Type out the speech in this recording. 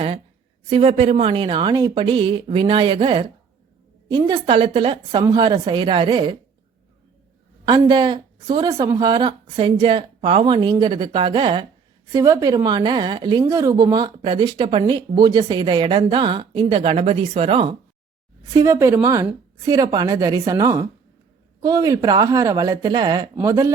சிவபெருமானின் ஆணைப்படி விநாயகர் இந்த ஸ்தலத்துல சம்ஹாரம் செய்யறாரு. அந்த சூரசம்ஹாரம் செஞ்ச பாவம் நீங்கிறதுக்காக சிவபெருமான லிங்க ரூபமா பிரதிஷ்டை பண்ணி பூஜை செய்த இடம்தான் இந்த கணபதீஸ்வரம். சிவபெருமான் சிறப்பான தரிசனம். கோவில் பிராகார வளத்துல முதல்ல